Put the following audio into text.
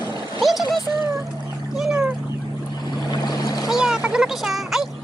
Ayun siya, guys, oh. Ayan, oh. Kaya, pag lumaki siya, ay!